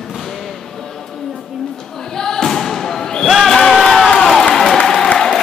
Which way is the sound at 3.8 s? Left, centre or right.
Centre.